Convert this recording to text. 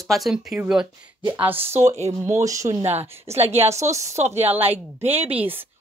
Postpartum period, they are so emotional. It's like they are so soft. They are like babies.